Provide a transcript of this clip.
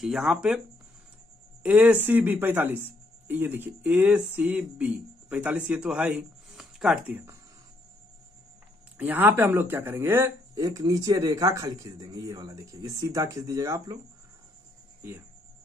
यहाँ पे ACB 45, ये देखिए ACB 45, ये तो है ही, काटती है। यहाँ पे हम लोग क्या करेंगे, एक नीचे रेखा खाली खींच देंगे, ये वाला देखिए, ये सीधा खींच दीजिएगा आप लोग, ये।